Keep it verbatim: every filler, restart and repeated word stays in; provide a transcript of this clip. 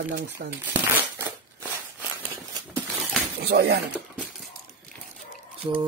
Ng stand. So, ayan. So,